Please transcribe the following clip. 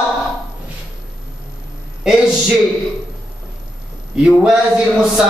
SG يوازي المستقيم.